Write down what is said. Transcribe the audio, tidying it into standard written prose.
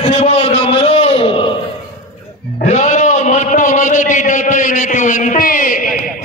విభాగంలో మొట్టమొదటి జత అయినటువంటి.